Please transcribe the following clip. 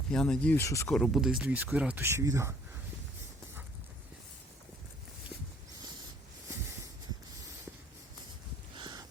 Я надіюсь, що скоро буде з Львівської ратуші відео.